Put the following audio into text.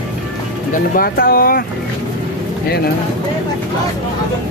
Ang ganda bata oh. Ayan oh.